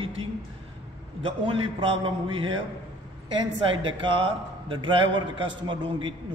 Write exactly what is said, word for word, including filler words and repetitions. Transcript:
Heating. The only problem we have inside the car, the driver, the customer don't get.